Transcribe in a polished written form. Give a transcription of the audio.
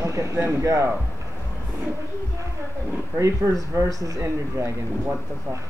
Look at them go. Creepers versus Ender Dragon. What the fuck?